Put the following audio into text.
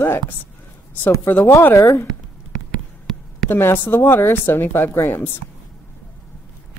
X. So for the water, the mass of the water is 75 grams.